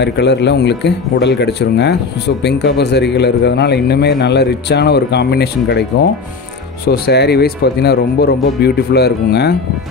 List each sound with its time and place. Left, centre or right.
0.0 s speech: left
6.9 s speech: left